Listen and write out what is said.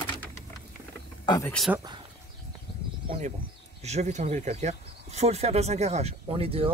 Avec ça, on est bon. Je vais t'enlever le calcaire. Faut le faire dans un garage. On est dehors.